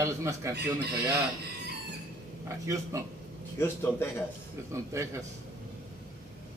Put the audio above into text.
Unas canciones allá a Houston. Houston, Texas. Houston, Texas.